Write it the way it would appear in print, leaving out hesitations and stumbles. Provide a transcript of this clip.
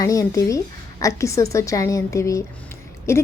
ಚಾಣಿ ಅಂತೀವಿ, ಅಕ್ಕಿ ಸೋಸೋ ಚಾಣಿ ಅಂತೀವಿ. ಇದಕ್ಕೆ.